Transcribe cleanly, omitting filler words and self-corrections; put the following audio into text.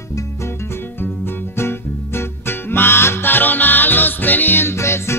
Mataron a los tenientes.